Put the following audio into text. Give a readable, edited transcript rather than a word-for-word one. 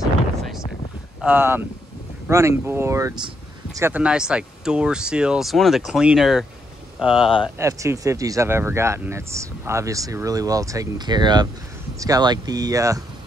See me in the face there. Running boards. It's got the nice like door seals. One of the cleaner F-250s I've ever gotten. It's obviously really well taken care of. It's got like the